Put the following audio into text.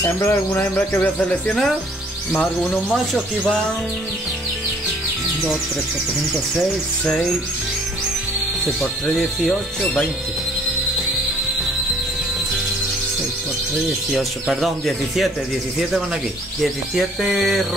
Hembra, alguna hembra que voy a seleccionar, más algunos machos. Aquí van 2, 3, 4, 5, 6, 6, 6 por 3, 18, 20. 6 por 3, 18, perdón, 17, 17 van aquí. 17.